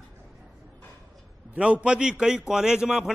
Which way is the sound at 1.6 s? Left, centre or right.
Centre.